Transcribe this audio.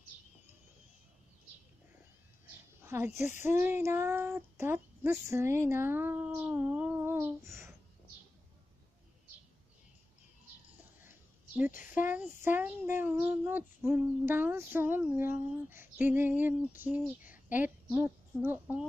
Acısıyla tatlısıyla of. Lütfen sen de unut bundan sonra. Dileyim ki hep mutlu ol.